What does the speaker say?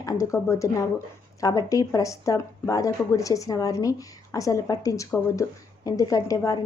అందుకోబోతున్నావు. కాబట్టి ప్రస్తుతం బాధకు గురి చేసిన వారిని అసలు పట్టించుకోవద్దు. ఎందుకంటే వారు.